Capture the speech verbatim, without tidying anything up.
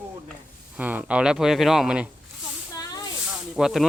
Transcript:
อ่าเอาแล้วพ่อแม่พี่น้องมานี่ กวาดถนน.